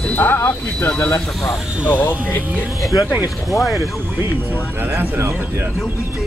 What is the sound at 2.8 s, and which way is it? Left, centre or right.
Speech, left.